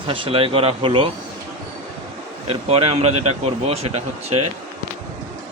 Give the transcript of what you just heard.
সেলাই করা হলো। এরপরে আমরা যেটা করব সেটা হচ্ছে।